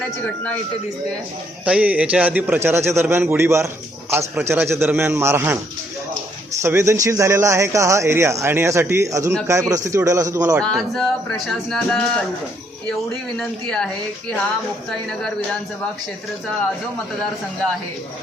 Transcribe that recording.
घटना इथे दिसते. ताई, याच्या आधी प्रचाराच्या दरम्यान गोळीबार, आज प्रचाराच्या दरम्यान मारहाण. संवेदनशील झालेला आहे का हा एरिया आणि यासाठी अजून काय परिस्थिती उडायला असं तुम्हाला वाटतं? माझं प्रशासनाला एवढी विनंती आहे की हा मुक्ताईनगर विधानसभा क्षेत्राचा जो मतदारसंघ आहे.